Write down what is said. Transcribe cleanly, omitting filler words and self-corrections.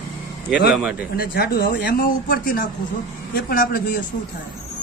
એટલા માટે. અને જાડું. હવે એમાં ઉપરથી નાખું છું, એ પણ આપણે જોઈએ શું થાય.